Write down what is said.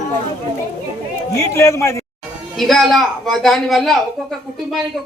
Neat లేదు మాది. ఇవాళ దానివల్ల ఒక్కొక్క కుటుంబానికి.